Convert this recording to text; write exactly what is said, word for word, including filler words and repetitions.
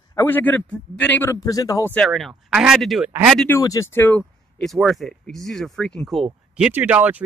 I wish I could have been able to present the whole set right now. I had to do it. I had to do it with just two. It's worth it because these are freaking cool. Get your Dollar Tree.